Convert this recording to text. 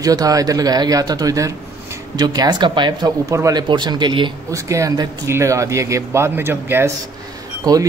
जो था इधर लगाया गया था, तो इधर जो गैस का पाइप था ऊपर वाले पोर्शन के लिए उसके अंदर कील लगा दिए गए। बाद में जब गैस खोली।